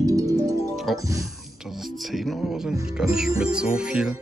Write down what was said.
Oh, dass es 10 Euro sind, gar nicht mit so viel.